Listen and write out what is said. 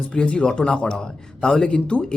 Conspiracy রটনা করা হয়, তাহলে কিন্তু।